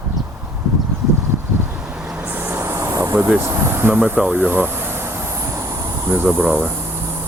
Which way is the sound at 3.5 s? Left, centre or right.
Right.